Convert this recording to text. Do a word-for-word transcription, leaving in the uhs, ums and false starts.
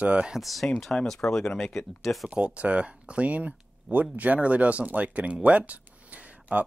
Uh, at the same time, it's probably gonna make it difficult to clean. Wood generally doesn't like getting wet. Uh,